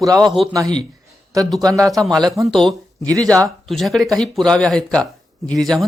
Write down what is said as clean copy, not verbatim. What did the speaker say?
पुरावा होत नाही. तर दुकानदाराचा मालक म्हणतो, गिरिजा, तुझ्याकडे काही पुरावे आहेत का? गिरिजा.